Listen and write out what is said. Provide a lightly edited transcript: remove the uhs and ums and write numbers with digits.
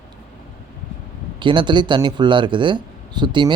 கிணத்துலேயும் தண்ணி ஃபுல்லாக இருக்குது. சுற்றியுமே.